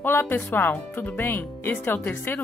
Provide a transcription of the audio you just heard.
Olá pessoal, tudo bem? Este é o terceiro